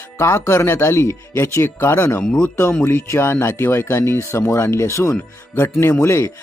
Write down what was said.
का करण्यात आली याचे कारण मृत मुलीच्या नातेवाईकांनी समोर आणले असून घटनेमुळे.